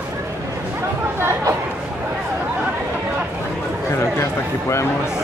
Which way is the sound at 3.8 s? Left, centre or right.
Left.